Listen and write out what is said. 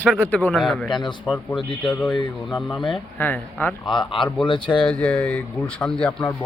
Transfer করতে হবে ওনার নামে। ট্রান্সফার করে দিতে হবে ওই ওনার নামে। হ্যাঁ, আর আর বলেছে যে এই গুলশান যে আপনার।